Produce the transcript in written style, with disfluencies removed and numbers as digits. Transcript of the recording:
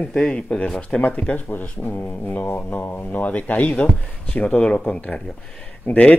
Y de las temáticas, pues no ha decaído, sino todo lo contrario. De